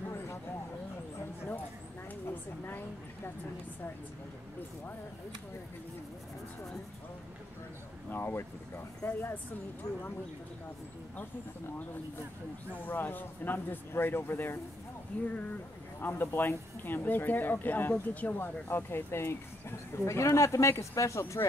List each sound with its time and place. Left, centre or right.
2.2 s a sound: left
8.1 s speech: left
12.7 s speech: left
15.2 s speech: left
19.9 s speech: left